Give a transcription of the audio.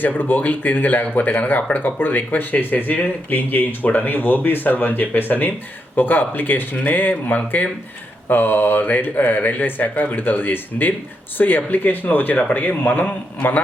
అప్పుడు బోగీలు క్లీన్గా లేకపోతే కనుక అప్పటికప్పుడు రిక్వెస్ట్ చేసేసి క్లీన్ చేయించుకోవడానికి ఓబీ సర్వ్ అని చెప్పేసి అని ఒక అప్లికేషన్ని మనకి రైల్వే శాఖ విడుదల చేసింది. సో ఈ అప్లికేషన్లో వచ్చేటప్పటికి మనం మన